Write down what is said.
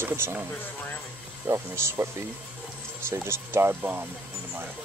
A good song. Get off me, sweat bee. Say just dive bomb into my.